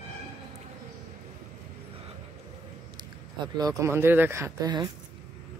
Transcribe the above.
आप लोगों को मंदिर दिखाते हैं।